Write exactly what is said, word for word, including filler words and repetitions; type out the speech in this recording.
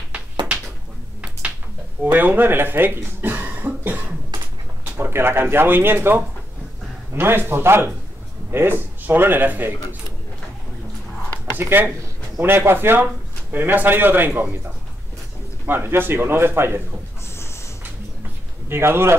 V uno en el eje X. Porque la cantidad de movimiento no es total, es solo en el eje X. Así que una ecuación, pero me ha salido otra incógnita. Bueno, yo sigo, no desfallezco. Ligaduras.